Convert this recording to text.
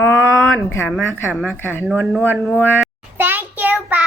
อนๆ ค่ะ มาค่ะ มาค่ะ นัวนัวนัว Thank you. Bye.